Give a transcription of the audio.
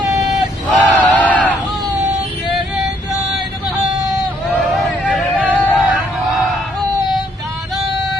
ઓમ દેવેન્દ્રાય નમઃ. ઓમ.